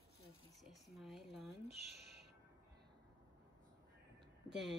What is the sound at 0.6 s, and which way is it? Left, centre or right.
Speech, centre.